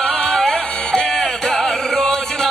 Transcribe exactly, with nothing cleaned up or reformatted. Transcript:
Это Родина.